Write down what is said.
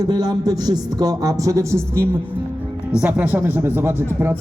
Lampy, wszystko, a przede wszystkim zapraszamy, żeby zobaczyć pracę.